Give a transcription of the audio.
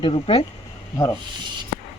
উপরে ধরো।